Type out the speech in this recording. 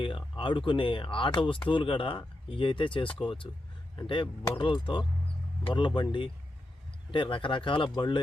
ఆడుకునే ఆట వస్తువులు కూడా ఇవి అయితే చేసుకోవచ్చు. అంటే బుర్రలతో బుర్రల బండి, అంటే రకరకాల బళ్ళు.